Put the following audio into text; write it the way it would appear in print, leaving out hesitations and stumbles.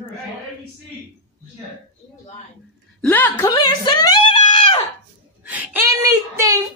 Look, come here, Selena! Anything.